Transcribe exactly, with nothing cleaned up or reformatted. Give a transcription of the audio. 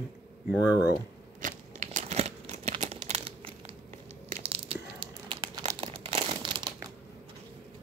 Marrero.